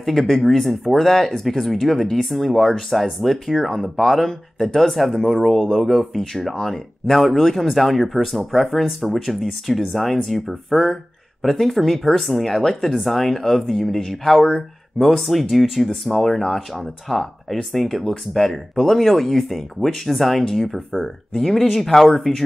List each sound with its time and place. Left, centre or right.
0.0 s speech: centre